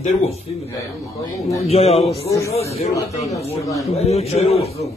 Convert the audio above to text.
Nderuar. Jo, jo. Jo, që.